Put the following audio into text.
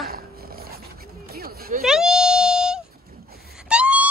땡이!